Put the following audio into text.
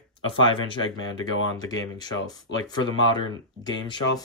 A 5-inch Eggman to go on the gaming shelf, like for the modern game shelf.